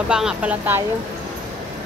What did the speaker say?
Baba nga pala tayo.